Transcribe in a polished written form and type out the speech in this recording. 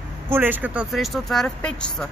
Колежката отсреща отваря в 5 часа.